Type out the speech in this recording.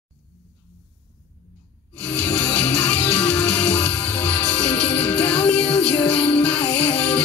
Thinking about you, you're in my head.